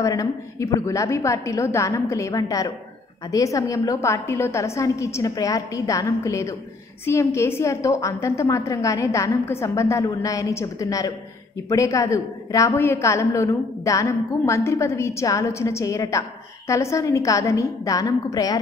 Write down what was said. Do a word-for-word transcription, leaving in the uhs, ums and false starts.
వాతావరణం ఇప్పుడు గులాబీ పార్టీలో దానంకు లేవంటారు. అదే సమయంలో పార్టీలో తలసానికి ఇచ్చిన ప్రయారిటీ దానంకు లేదు. సీఎం కేసీఆర్తో అంతంత మాత్రంగానే దానంకు సంబంధాలు ఉన్నాయని చెబుతున్నారు. ఇప్పుడే కాదు, రాబోయే కాలంలోనూ దానంకు మంత్రి పదవి ఇచ్చే ఆలోచన చేయరట. తలసానిని కాదని దానంకు ప్రయారిటీ.